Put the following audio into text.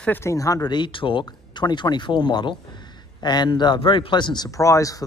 1500 eTorque 2024 model, and a very pleasant surprise for